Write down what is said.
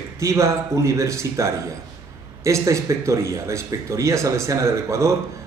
Inspectiva Universitaria. Esta inspectoría, la Inspectoría Salesiana del Ecuador,